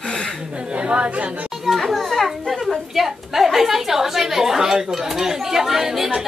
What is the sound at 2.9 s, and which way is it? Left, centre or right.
A woman's voice, centre.